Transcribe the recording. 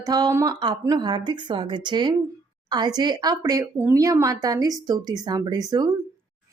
કથાઓમાં આપનું હાર્દિક સ્વાગત છે. આજે આપણે ઉમિયા માતાની સ્તુતિ સાંભળીશું.